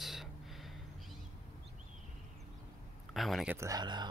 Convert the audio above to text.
I want to get the hell out.